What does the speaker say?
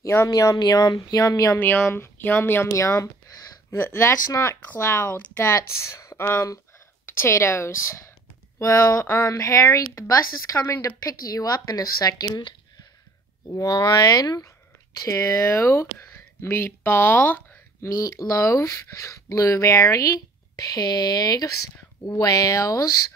Yum, yum, yum, yum, yum, yum, yum, yum, yum. That's not cloud. That's, potatoes. Well, Harry, the bus is coming to pick you up in a second. 1, 2, meatball, meatloaf, blueberry, pigs, whales.